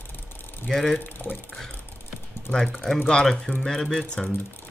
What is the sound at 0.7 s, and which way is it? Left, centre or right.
Speech, centre.